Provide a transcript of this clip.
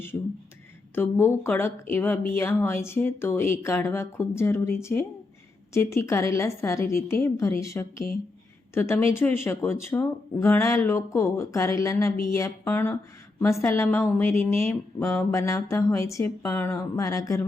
તો બહુ કડક એવા બિયા હોય છે, તો એ કાઢવા ખૂબ જરૂરી છે, જેથી કારેલા સારી રીતે ભરી શકે. તો તમે જોઈ શકો છો, ઘણા લોકો કારેલાના બિયા પણ મસાલામાં ઉમેરીને બનાવતા હોય છે, પણ મારા ઘરમાં.